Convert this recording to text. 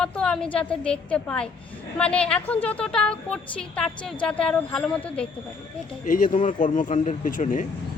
মতো আমি যাতে দেখতে পাই, মানে এখন যতটা করছি তার চেয়ে যাতে আরও ভালো মতো দেখতে পারি, এটাই। এই যে তোমার কর্মকাণ্ডের পেছনে